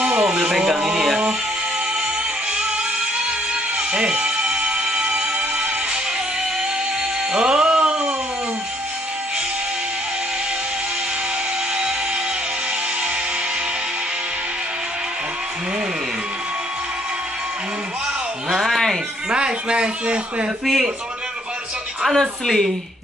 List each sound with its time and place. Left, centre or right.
0.0 s music: centre
3.7 s music: right
7.3 s music: right
18.5 s a sound: centre
19.3 s a sound: right
22.1 s a woman's voice: centre